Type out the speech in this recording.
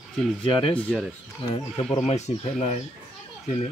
Chini GRS. GRS. Hing khe boro maising phehnai chini.